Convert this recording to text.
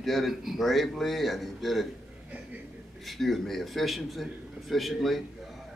Did it bravely, and he did it, excuse me, efficiently.